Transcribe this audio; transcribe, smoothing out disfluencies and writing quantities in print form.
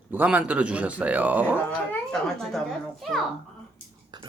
누가 만들어 주셨어요? 장아찌 담아놓고.